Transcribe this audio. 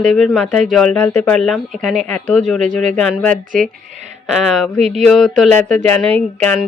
দেবের মাথায় জল ঢালতে পারলাম। এখানে এত জোরে জোরে গান বাজছে, ভিডিও তোলা তো জানোই গান।